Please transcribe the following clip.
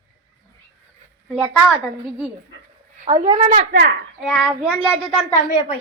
લેતા આવો તને બીજી. અહીંયા ના નાખતા. એ આ વેન લેજો તમે.